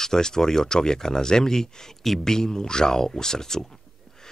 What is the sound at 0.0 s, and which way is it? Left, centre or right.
Speech, centre.